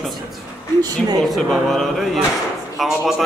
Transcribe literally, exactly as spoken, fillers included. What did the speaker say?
Չասաց։ Իմ փորձը բավարար է, ես համապատասխան։